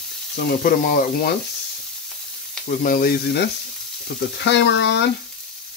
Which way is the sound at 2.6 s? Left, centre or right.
Left.